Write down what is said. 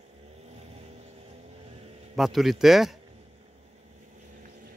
Baturité.